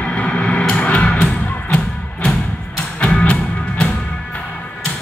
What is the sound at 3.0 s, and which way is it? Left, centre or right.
Music, left.